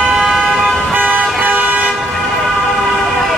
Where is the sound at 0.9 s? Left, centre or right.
Right.